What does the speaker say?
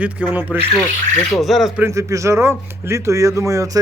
Звідки воно прийшло до того. Зараз, в принципі, жара, літо, і я думаю, оце.